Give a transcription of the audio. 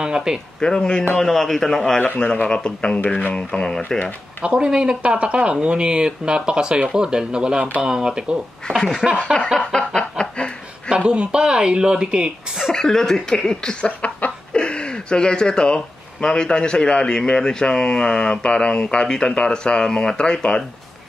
Pangangati. Pero ngayon na ako nakakita ng alak na nakakapagtanggal ng pangangati, ah. Ako rin ay nagtataka, ngunit napakasaya ko dahil nawala ang pangangati ko. Tagumpay, Lodi Cakes! Lodi Cakes! So guys, ito, makita nyo sa ilalim, meron siyang parang kabitan para sa mga tripod.